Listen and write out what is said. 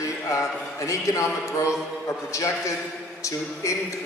And economic growth are projected to increase.